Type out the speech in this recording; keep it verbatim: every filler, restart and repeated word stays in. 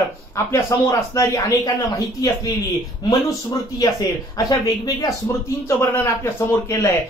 आपल्या समोर असणारी अनेकांना माहिती असलेली मनुस्मृती असेल, अशा वेगवेगळ्या स्मृतींचं वर्णन आपल्या समोर केलंय.